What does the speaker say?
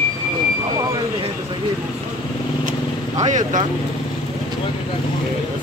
Vamos a ver, mi gente, seguimos. Ahí está.